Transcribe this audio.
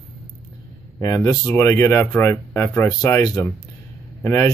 And this is what I get after I've sized them. And as